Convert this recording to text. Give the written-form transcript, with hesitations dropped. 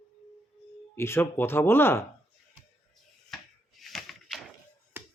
এসব কথা বলা।